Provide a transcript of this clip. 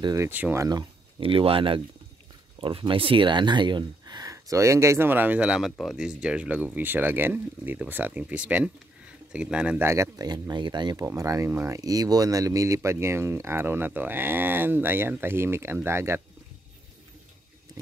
Reach yung ano, yung liwanag or may sira na yun. So ayan guys, no, maraming salamat po. This is Jer's Vlog Official again. Dito po sa ating fish pen sa gitna ng dagat. Ayan, makikita nyo po maraming mga ibon na lumilipad ngayong araw na to. And ayan, tahimik ang dagat.